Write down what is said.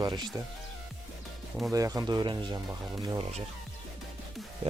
Var işte. Bunu da yakında öğreneceğim, bakalım ne olacak.